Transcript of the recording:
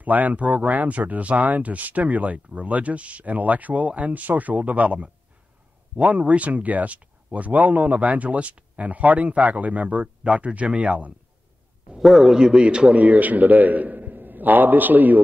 Planned programs are designed to stimulate religious, intellectual, and social development. One recent guest was well-known evangelist and Harding faculty member, Dr. Jimmy Allen. Where will you be 20 years from today? Obviously, you'll